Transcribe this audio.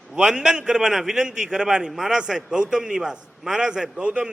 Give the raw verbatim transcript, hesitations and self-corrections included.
વંદન કરવાના, વિનંતી કરવાની, મારા સાહેબ ગૌતમ નિવાસ, મારા સાહેબ ગૌતમ.